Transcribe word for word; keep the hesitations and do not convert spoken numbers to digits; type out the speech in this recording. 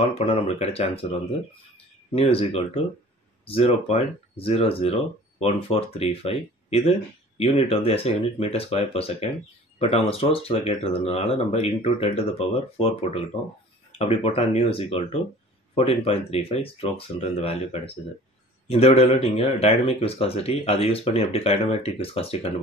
Solve பண்ணால் நம்மளுக்கு கிடைச்ச ஆன்சர் வந்து nu is equal to zero point zero zero one four three five. இது யூனிட் வந்து S I unit meter square per second. But அவங்க ஸ்ட்ரோக்ஸில் கேட்டதுனால நம்ம into ten to the power four போட்டுக்கிட்டோம். அப்படி போட்டால் nu is equal to fourteen point three five ஸ்ட்ரோக்ஸ்ன்ற இந்த value கிடச்சிது. இந்த வீடியோவில் நீங்கள் டைனமிக் விஸ்காசிட்டி அதை யூஸ் பண்ணி எப்படி கைனமேட்டிக் விஸ்காசிட்டி கண்டுபிடிக்க.